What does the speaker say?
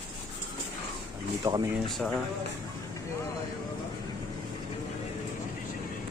Nandito kami ngayon sa